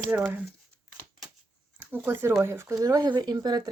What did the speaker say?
Козироги. У козирогів. В козирогів імператриця.